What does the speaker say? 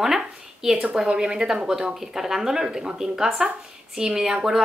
Y esto pues obviamente tampoco tengo que ir cargándolo, lo tengo aquí en casa. Si me acuerdo.